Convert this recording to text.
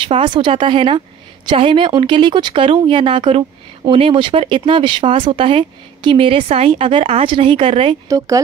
विश्वास हो जाता है ना, चाहे मैं उनके लिए कुछ करूं या ना करूं, उन्हें मुझ पर इतना विश्वास होता है कि मेरे साईं अगर आज नहीं कर रहे तो कल।